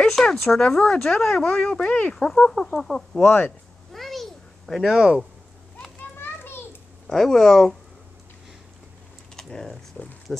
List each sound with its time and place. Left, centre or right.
0.2 s speech: centre
1.5 s speech: centre
2.1 s speech: centre
3.9 s a sound: centre
4.9 s speech: centre
6.1 s children playing: left
7.1 s speech: centre
9.4 s speech: centre